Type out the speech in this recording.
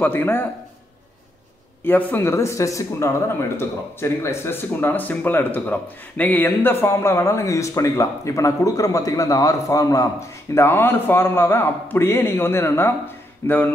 பார்த்தீங்கன்னா எஃப்ங்கிறது ஸ்ட்ரெஸ்ஸுக்கு உண்டானதை நம்ம எடுத்துக்கிறோம். சரிங்களா? ஸ்ட்ரெஸ்ஸுக்கு உண்டான சிம்பிளாக எடுத்துக்கிறோம். நீங்கள் எந்த ஃபார்முலா வேணாலும் நீங்கள் யூஸ் பண்ணிக்கலாம். இப்போ நான் கொடுக்குறேன் பார்த்தீங்களா இந்த 6 ஃபார்முலா. இந்த 6 ஃபார்முலாவை அப்படியே நீங்கள் வந்து என்னென்னா இந்த